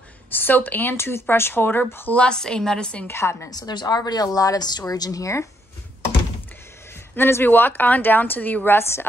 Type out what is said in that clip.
Soap and toothbrush holder, plus a medicine cabinet. So there's already a lot of storage in here. And then as we walk on down to the rest